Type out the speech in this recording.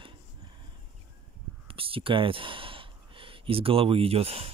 Стекает, из головы идет.